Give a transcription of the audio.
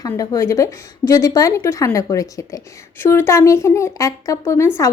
ঠান্ডা হয়ে যাবে। যদি পারেন একটু ঠান্ডা করে খেতে। শুরুতে আমি এখানে 1 কাপ পরিমাণ।